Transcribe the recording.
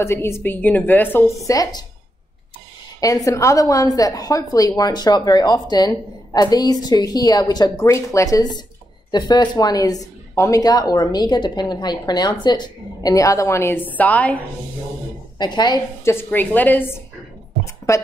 It is for universal set. And some other ones that hopefully won't show up very often are these two here, which are Greek letters. The first one is omega or omega, depending on how you pronounce it, and the other one is psi. Okay, just Greek letters. But